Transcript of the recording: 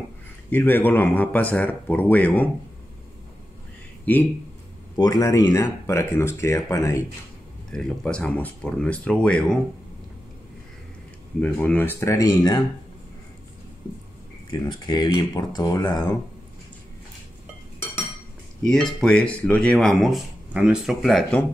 Y luego lo vamos a pasar por huevo y por la harina para que nos quede apanadito. Entonces lo pasamos por nuestro huevo, luego nuestra harina, que nos quede bien por todo lado, y después lo llevamos a nuestro plato.